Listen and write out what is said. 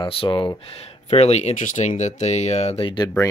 So fairly interesting that they did bring